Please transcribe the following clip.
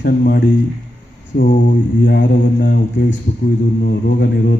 ಮಾಡಿ. ಸೊ ಈ ಆಹಾರವನ್ನು ಉಪಯೋಗಿಸ್ಬೇಕು, ಇದನ್ನು ರೋಗ ನಿರೋಧಕ.